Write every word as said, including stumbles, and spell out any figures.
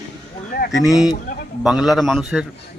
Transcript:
তিনি বাংলার মানুষের।